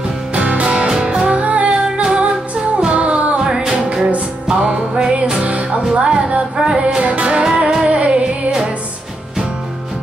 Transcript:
I am not alone, 'cause always a light of bright place.